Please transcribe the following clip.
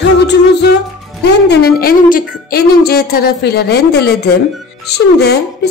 Havucumuzu rendenin en ince tarafıyla rendeledim. Şimdi bir